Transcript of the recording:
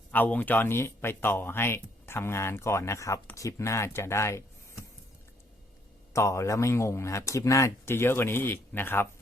เอาวงจรนี้ไปต่อให้ทำงานก่อนนะครับ คลิปหน้าจะได้ ต่อแล้วไม่งงนะครับ คลิปหน้าจะเยอะกว่านี้อีกนะครับ